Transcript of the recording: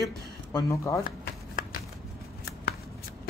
One more card.